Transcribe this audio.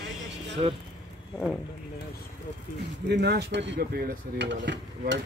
Sir ये नाशपाती का पेड़ है सर, ये वाला।